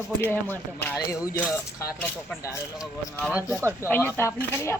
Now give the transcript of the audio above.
પડ્યો હે મારે તો. મારે એવું જ ખાટલો તો પણ ઢારેલો હવે શું કરશું હવે? અહીંયા તાપણી કરી.